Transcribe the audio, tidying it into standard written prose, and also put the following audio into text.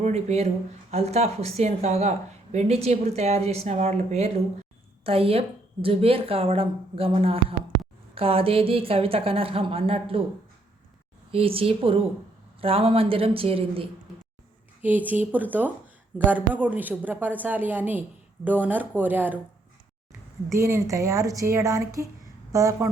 నిపుణుడి పేరు అల్తాఫ్ హుస్సేన్ కాగా, వెండి చీపురు తయారు చేసిన వాళ్ళ పేర్లు తయ్యబ్, జుబేర్ కావడం గమనార్హం. కాదేదీ కవితకనర్హం అన్నట్లు ఈ చీపురు రామమందిరం చేరింది. ఈ చీపురుతో గర్భగుడిని శుభ్రపరచాలి అని డోనర్ కోరారు. దీనిని తయారు చేయడానికి 11.